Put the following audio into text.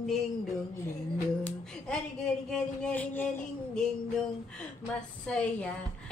Ding dong, ding dong. Aring, aring, aring, aring, ding, ding dong. Masaya.